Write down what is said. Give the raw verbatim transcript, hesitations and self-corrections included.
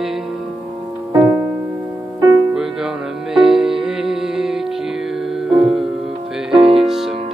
We're gonna make you pay someday.